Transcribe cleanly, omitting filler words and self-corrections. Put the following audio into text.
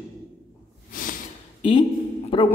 E para